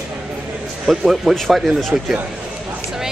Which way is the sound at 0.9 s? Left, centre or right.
Centre.